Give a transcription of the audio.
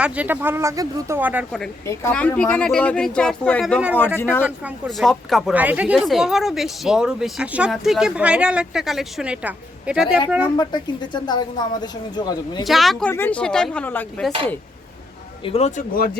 আর যেটা ভালো লাগে দ্রুত অর্ডার করেন। নাম, এই কাপড়ের মানগুলো ঠিকানা, ডেলিভারি চার্জ কিন্তু আপু একদম পাঠাবেন আর অর্ডারটা অরিজিনাল কনফার্ম করবেন। সফট কাপড় হবে, ঠিক আর এটা কিন্তু আছে? বহরও বেশি, বহরও বেশি, 3 হাত সব থেকে plus বহর। ভাইরাল একটা কালেকশন এটা। এটাতে যারা এক আপনারা নাম্বারটা কিনতে চান তারা কিন্তু আমাদের সঙ্গে যোগাযোগ করবেন। এগুলো যা করবেন সেটাই duplicate হয়, ভালো লাগবে। ঠিক আছে? এগুলো হচ্ছে গর্জিয়াস।